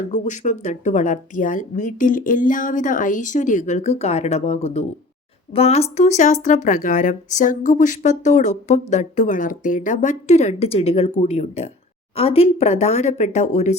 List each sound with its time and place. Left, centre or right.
0.1 s speech: left